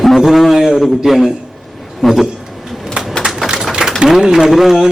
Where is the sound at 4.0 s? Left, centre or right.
Centre.